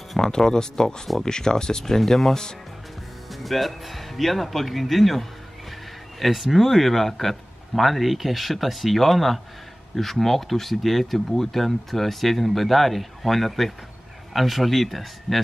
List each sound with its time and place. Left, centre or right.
0.2 s speech: left
1.9 s speech: centre
3.3 s speech: centre